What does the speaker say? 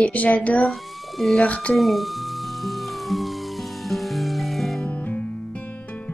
J'adore leur tenue.